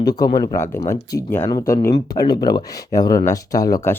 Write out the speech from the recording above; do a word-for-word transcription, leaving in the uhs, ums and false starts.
పొందుకోమని ప్రార్థన. మంచి జ్ఞానంతో నింపండి ప్రభా. ఎవరో నష్టాల్లో కష్ట.